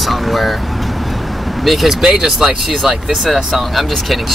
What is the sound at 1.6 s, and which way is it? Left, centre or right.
Speech, centre.